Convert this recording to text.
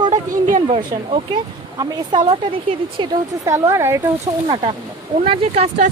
Product Indian version. ওকে, আমি এই সালোয়ারটা দেখিয়ে দিচ্ছি। এটা হচ্ছে সালোয়ার আর এটা হচ্ছে ওড়নাটা। ওড়নার যে কাজটা।